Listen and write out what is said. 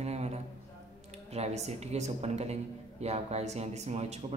हमारा प्राइवेसी, ठीक है, इसे ओपन करेंगे। ये आपका इसे यहाँ मोबाइल को।